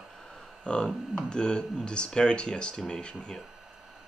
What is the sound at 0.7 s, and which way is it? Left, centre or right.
Speech, left.